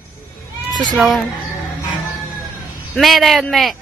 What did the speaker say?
Sus lawang. Me dayon me.